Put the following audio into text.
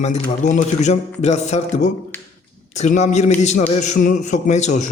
Mendil vardı. Onunla sökeceğim. Biraz sertti bu. Tırnağım girmediği için araya şunu sokmaya çalışıyorum.